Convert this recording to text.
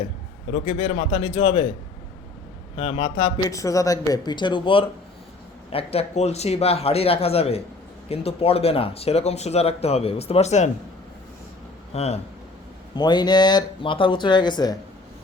রকিবের মাথা নিচু হবে। হ্যাঁ, মাথা পিঠ সোজা থাকবে। পিঠের উপর একটা কলসি বা হাঁড়ি রাখা যাবে, কিন্তু পড়বে না, সেরকম সোজা রাখতে হবে, বুঝতে পারছেন? হ্যাঁ, মইনের মাথা উঁচু হয়ে গেছে।